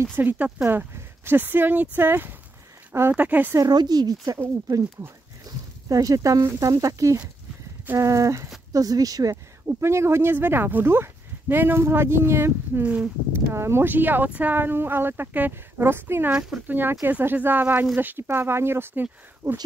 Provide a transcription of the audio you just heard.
Více lítat přes silnice, také se rodí více o úplňku. Takže tam taky to zvyšuje. Úplněk hodně zvedá vodu, nejenom v hladině moří a oceánů, ale také v rostlinách, proto nějaké zařezávání, zaštípávání rostlin určitě.